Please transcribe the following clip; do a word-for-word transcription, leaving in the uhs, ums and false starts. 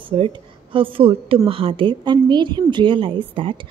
Offered her food to Mahadev and made him realize that.